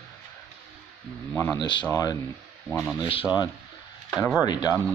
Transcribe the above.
One on this side and one on this side. And I've already done